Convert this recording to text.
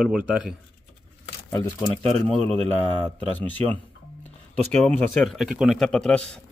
El voltaje al desconectar el módulo de la transmisión. Entonces, ¿qué vamos a hacer? Hay que conectar para atrás.